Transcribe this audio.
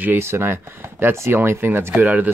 Jason. That's the only thing that's good out of this.